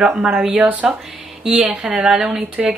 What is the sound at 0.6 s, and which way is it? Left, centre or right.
Speech, right.